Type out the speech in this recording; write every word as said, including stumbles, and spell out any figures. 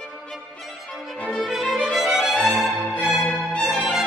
(no speech)